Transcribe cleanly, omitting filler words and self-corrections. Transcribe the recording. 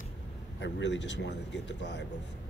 I really just wanted to get the vibe of